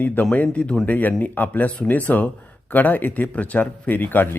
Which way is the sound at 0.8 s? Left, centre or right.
Left.